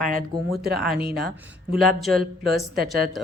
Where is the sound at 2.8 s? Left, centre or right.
Right.